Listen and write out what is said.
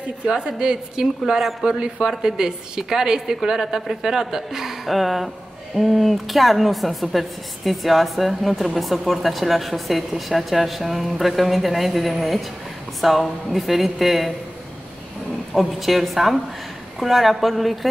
Superstițioasă de îți schimbi culoarea părului foarte des și care este culoarea ta preferată? Chiar nu sunt superstițioasă, nu trebuie să port aceleași șosete și aceeași îmbrăcăminte înainte de meci sau diferite obiceiuri să am. Culoarea părului cred.